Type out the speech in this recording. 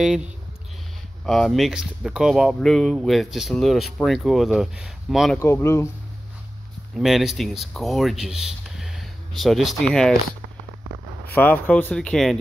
Mixed the cobalt blue with just a little sprinkle of the Monaco blue. Man, this thing is gorgeous. So this thing has 5 coats of the candy.